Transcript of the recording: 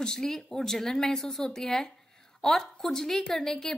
खुजली और जलन महसूस होती है और खुजली करने के